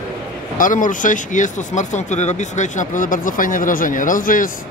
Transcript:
Armor 6 i jest to smartfon, który robi, słuchajcie, naprawdę bardzo fajne wrażenie. Raz, że jest